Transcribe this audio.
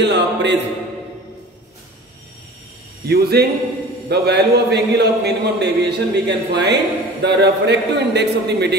Of prism. Using the value of angle of minimum deviation, we can find the refractive index of the material.